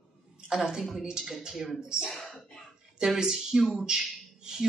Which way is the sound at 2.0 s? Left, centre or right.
Centre.